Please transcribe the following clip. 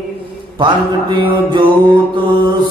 پرگٹیو جوت۔